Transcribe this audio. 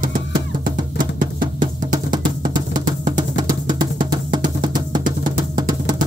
(no speech)